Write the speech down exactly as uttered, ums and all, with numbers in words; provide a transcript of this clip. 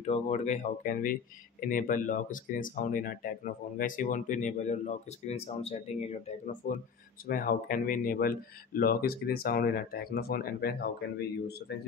Talk about guys, how can we enable lock screen sound in our Tecno phone. Guys, you want to enable your lock screen sound setting in your Tecno phone. So how can we enable lock screen sound in our Tecno phone, and friends, how can we use? So friends,